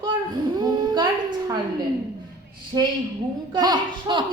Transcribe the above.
হুঙ্কার ছাড়লেন। সেই হুঙ্কারের সঙ্গে।